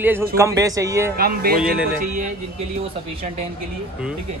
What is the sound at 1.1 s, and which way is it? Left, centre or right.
Speech, right.